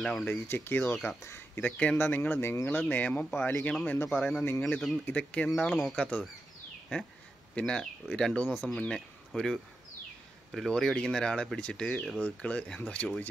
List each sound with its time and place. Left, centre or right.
0.0 s speech: centre
0.3 s speech: left
1.8 s speech: left
4.2 s speech: centre
4.5 s speech: centre
5.6 s speech: centre
5.9 s speech: centre
7.5 s speech: centre